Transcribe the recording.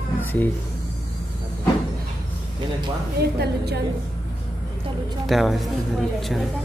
Sí. ¿Tiene cuánto? Está luchando. Está luchando. Está luchando.